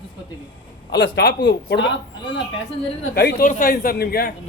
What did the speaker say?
ಹತ್ತಿಸ್ಕೋತೀವಿ. ಅಲ್ಲ, ಸ್ಟಾಪ್ ಕೊಡ್ಬೇಕು. ಅಲ್ಲಲ್ಲ, ಪ್ಯಾಸೆಂಜರ್ ಇದ್ರೆ. ಕೈ ತೋರಿಸ್ತಾ ಇದೀನಿ ಸರ್ ನಿಮಗೆ.